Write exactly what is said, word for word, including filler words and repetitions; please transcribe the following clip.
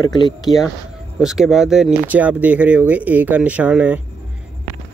पर क्लिक किया। उसके बाद नीचे आप देख रहे होगे ए का निशान है।